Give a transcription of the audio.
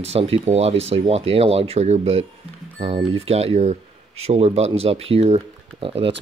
Some people obviously want the analog trigger, but you've got your shoulder buttons up here. That's